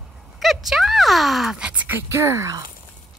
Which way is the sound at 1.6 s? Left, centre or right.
Centre.